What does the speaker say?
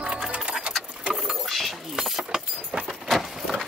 Oh, shit.